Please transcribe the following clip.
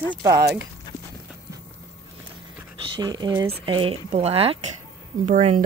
This is Bug. She is a black brindle.